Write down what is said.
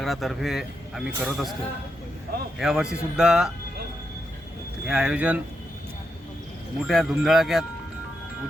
नगरातर्फे आम्ही करत असतो. यावर्षीसुद्धा हे आयोजन मोठ्या धुमधडाक्यात.